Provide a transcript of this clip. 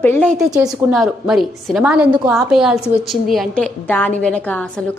పెళ్ళైతే చేసుకున్నారు, మరి సినిమాలెందుకు ఆపేయాల్సి వచ్చింది అంటే దాని వెనక అసలు